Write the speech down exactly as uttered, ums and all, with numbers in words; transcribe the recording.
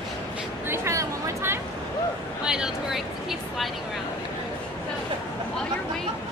Let me try that one more time. Wait, don't worry, because it keeps sliding around. So all your weight.